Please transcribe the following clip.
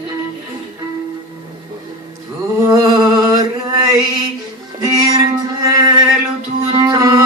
Vorrei dirtelo tutto.